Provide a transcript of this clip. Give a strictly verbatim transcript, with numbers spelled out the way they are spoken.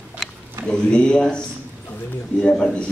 De ideas y de la participación.